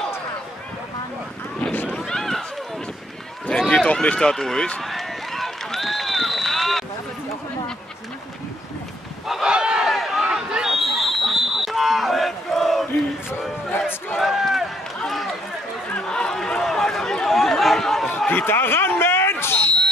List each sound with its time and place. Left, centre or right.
2.0 s run: centre
3.5 s run: centre
4.2 s speech: centre
4.8 s run: centre
9.4 s a sound: right
9.8 s a sound: centre
10.3 s a sound: centre
10.9 s crowd: centre
14.4 s run: centre
16.0 s run: centre
17.4 s chatter: centre
18.1 s a sound: left